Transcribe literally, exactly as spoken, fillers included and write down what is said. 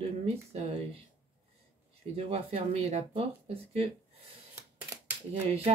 De messages. Je vais devoir fermer la porte parce que